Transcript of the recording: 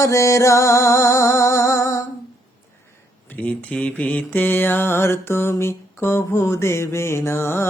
পৃথিবীতে আর তুমি কভু দেবে না।